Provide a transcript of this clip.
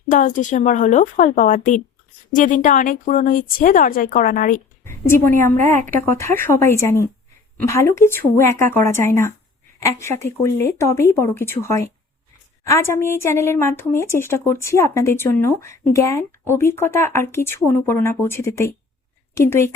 10 December হলো ফল পাওয়ার দিন, যেদিনটা অনেক পুরনো ইচ্ছে দরজায় কড়া নাড়ে। জীবনে আমরা একটা কথা সবাই জানি, ভালো কিছু একা করা যায় না, একসাথে করলে তবেই বড় কিছু হয়। আজ আমি এই চ্যানেলের মাধ্যমে চেষ্টা করছি আপনাদের জন্য জ্ঞান, অভিজ্ঞতা আর কিছু অনুপ্রেরণা পৌঁছে দিতে। কিন্তু এই